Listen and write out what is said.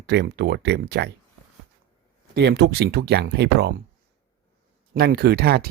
เตรียมตัวเตรียมใจ เตรียมทุกสิ่งทุกอย่างให้พร้อม นั่นคือท่าที